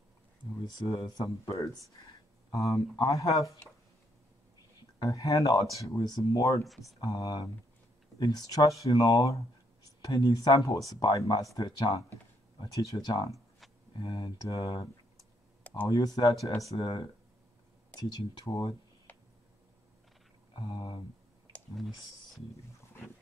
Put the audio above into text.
With some birds. I have a handout with more instructional painting samples by Master Zhang, Teacher Zhang, and I'll use that as a teaching tool. Let me see.